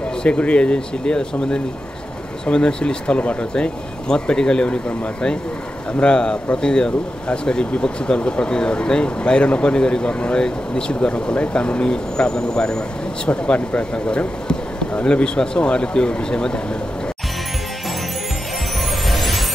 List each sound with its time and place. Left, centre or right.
0.2 s speech: left
3.2 s speech: left
3.5 s speech: left
19.0 s music: centre